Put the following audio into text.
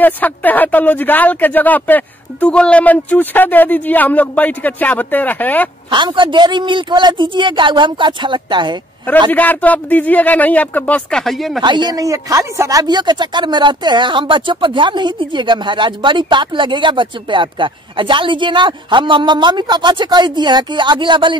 सकते हैं तो रोजगार के जगह पे दुगो लेमन चूसे दे दीजिए, हम लोग बैठ के चाबते रहे। हमको डेयरी मिल्क वाला दीजिएगा, वो हमको अच्छा लगता है। रोजगार तो आप दीजिएगा नहीं, आपका बस का है ये नहीं। है ये नहीं है, खाली शराबियों के चक्कर में रहते हैं हम। बच्चों पर ध्यान नहीं दीजिएगा महाराज, बड़ी पाप लगेगा बच्चों पे आपका। जान लीजिए ना, हम मम्मी पापा से कह दिए हैं कि अगला बली।